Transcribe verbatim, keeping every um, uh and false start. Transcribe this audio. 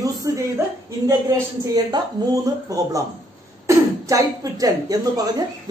Use ചെയ്ത് integration ചെയ്യേണ്ട മൂന്ന് problem. Type ten എന്ന് പറഞ്ഞ്.